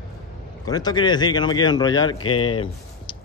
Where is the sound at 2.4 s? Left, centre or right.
Centre.